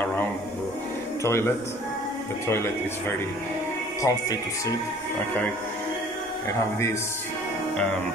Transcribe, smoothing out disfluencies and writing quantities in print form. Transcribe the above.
Around the toilet. The toilet is very comfy to sit. Okay, you have this.